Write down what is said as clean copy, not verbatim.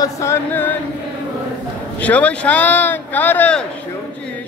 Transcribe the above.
Shiv Shankar Shiv ji.